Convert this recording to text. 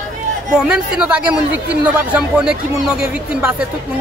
Bon, menm si nou ta gen moun viktim, nou pap janm konnen ki moun nou gen viktim pase tout moun.